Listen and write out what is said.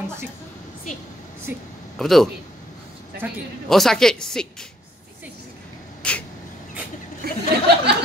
Sick. Sick. Apa tu? Sakit. Oh, sakit. Sick. Sick.